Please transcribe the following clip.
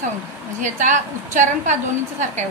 Sound. म्हणजे ह्याचा उच्चारण पहा दोन्हीचं सारखं आहे.